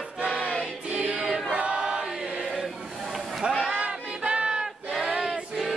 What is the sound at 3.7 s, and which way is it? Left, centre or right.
Battle cry, right.